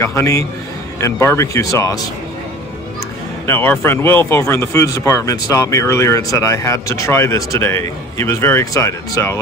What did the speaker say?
A honey and barbecue sauce. Now, our friend Wilf over in the foods department stopped me earlier and said I had to try this today. He was very excited, so.